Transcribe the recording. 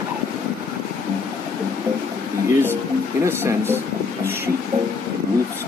He is, in a sense, a sheep in wolf's